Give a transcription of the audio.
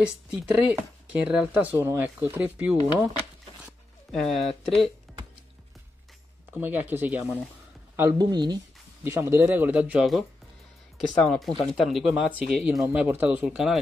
Questi tre che in realtà sono, ecco, 3 più 1, 3, come cacchio si chiamano? Albumini, diciamo delle regole da gioco che stavano appunto all'interno di quei mazzi che io non ho mai portato sul canale.